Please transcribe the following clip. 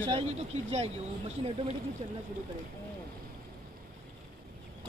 जाएगी तो खींच जाएगी, वो मशीन ऑटोमेटिकली चलना शुरू करेगी।